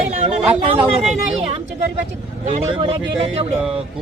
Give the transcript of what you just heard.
लावणार नाही. आमच्या गरीबाची गाड्या घोड्या गेल्या तेवढ्या.